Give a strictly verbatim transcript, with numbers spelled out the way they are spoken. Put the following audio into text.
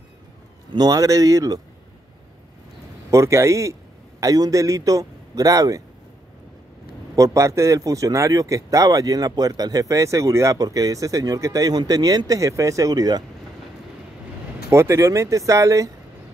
No agredirlo. Porque ahí hay un delito grave por parte del funcionario que estaba allí en la puerta, el jefe de seguridad, porque ese señor que está ahí es un teniente jefe de seguridad. Posteriormente sale.